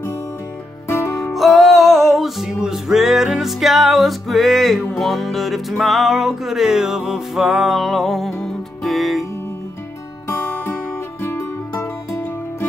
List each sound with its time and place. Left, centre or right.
0.8 s music: left
1.3 s music: centre
10.2 s music: left